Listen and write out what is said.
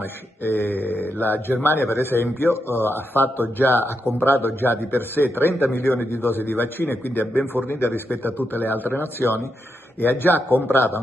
La Germania, per esempio, ha comprato già di per sé 30 milioni di dosi di vaccino e quindi è ben fornita rispetto a tutte le altre nazioni e ha già comprato.